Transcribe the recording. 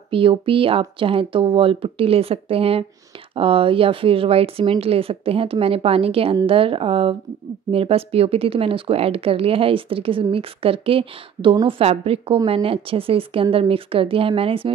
POP, आप चाहें तो वॉल पुट्टी ले सकते हैं या फिर वाइट सीमेंट ले सकते हैं। तो मैंने पानी के अंदर मेरे पास पीओपी थी तो मैंने उसको ऐड कर लिया है। इस तरीके से मिक्स करके दोनों फैब्रिक को मैंने अच्छे से इसके अंदर मिक्स कर दिया है। मैंने इसमें